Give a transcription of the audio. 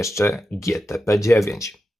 Jeszcze GTP9.